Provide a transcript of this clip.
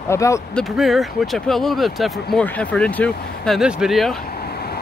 About the premiere, which I put a little bit of more effort into than this video.